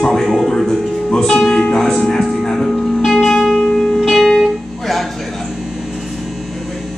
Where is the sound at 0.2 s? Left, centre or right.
Centre.